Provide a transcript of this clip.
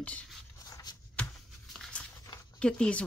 Get these